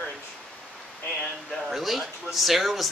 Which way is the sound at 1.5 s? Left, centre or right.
Centre.